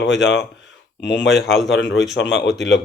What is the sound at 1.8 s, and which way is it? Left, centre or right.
Speech, left.